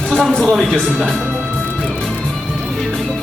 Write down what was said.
수상 소감이 있겠습니다.